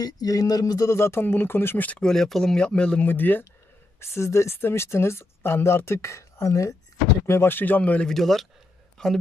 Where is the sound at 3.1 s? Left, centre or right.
Left.